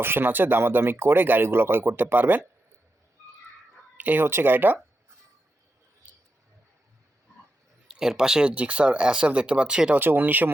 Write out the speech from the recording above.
Option আছে, দামাদামি করে গাড়িগুলো ক্রয় করতে পারবেন। এই হচ্ছে গাড়িটা। এর পাশে জিক্সার SF দেখতে পাচ্ছি, এটা হচ্ছে 1900।